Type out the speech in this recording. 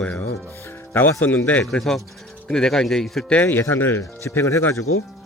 거예요. 나왔었는데 그래서 근데 내가 이제 있을 때 예산을 집행을 해가지고.